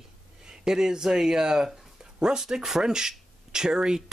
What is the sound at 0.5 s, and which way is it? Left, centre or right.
Speech, centre.